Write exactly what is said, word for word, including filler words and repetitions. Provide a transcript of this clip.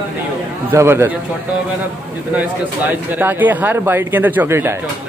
नहीं होगा। ज़बरदस्त। ये छोटा होगा ना, जितना इसके स्लाइस करेंगे ताकि हर बाइट के अंदर चॉकलेट आए।